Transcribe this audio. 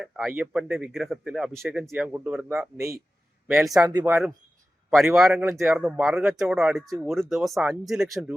അയ്യപ്പന്റെ വിഗ്രഹത്തിൽ അഭിഷേകം ചെയ്യാൻ കൊണ്ടുവരുന്ന നെയ്യ് മേൽശാന്തിമാരും പരിവാരങ്ങളും ചേർന്ന് മറുകച്ചവടം അടിച്ച് ഒരു ദിവസം 5 ലക്ഷം രൂപ.